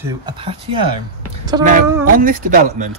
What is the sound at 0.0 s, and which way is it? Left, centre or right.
Speech, centre.